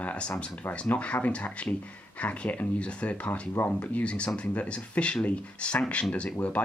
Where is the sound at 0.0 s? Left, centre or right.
Left.